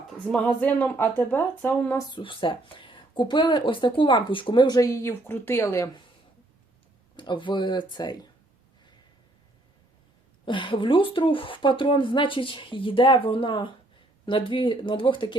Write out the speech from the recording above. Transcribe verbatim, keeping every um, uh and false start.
З магазином А Т Б це у нас все. Купили ось таку лампочку. Ми вже її вкрутили в цей в люстру, в патрон. Значить, йде вона на дві, на двох таких.